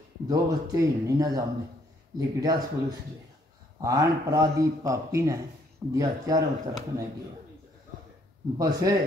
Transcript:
दो बच्चे हिरणी नै जामे, लिकड़्या सूरज सवेरा। हाण पराधी पापी नै दिया चारों तरफ नै गेरा। बसे।